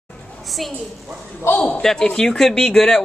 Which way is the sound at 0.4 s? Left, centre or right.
Centre.